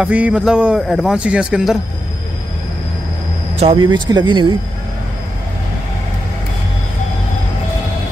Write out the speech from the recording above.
काफ़ी मतलब एडवांस चीज़ें इसके अंदर। चाबी अभी इसकी लगी नहीं हुई।